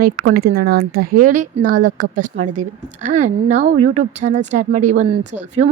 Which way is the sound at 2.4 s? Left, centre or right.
Right.